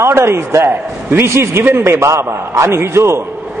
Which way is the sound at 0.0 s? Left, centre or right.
Right.